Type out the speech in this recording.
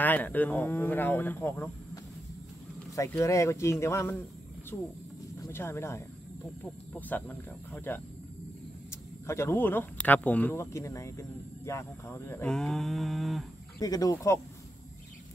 ายน่ะเดินออกเวลาออกจากคอกเนาะ ใส่เกลือแร่ก็จริง แต่ว่ามันสู้ธรรมชาติไม่ได้อะพวกสัตว์มันก็เขาจะรู้เนาะ ครับผม จะรู้ว่ากินอันไหนเป็นยาของเขาหรืออะไร อ๋อ พี่ก็ดูคอก